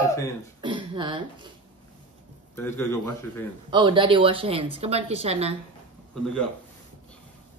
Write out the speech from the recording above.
His hands. Huh? Daddy's gotta go wash his hands. Oh, Daddy, wash your hands. Come on, Kishana. Let me go.